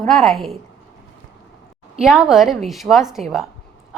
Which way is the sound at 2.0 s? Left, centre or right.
Centre.